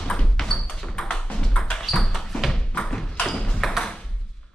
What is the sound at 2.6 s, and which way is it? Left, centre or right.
Thump, left.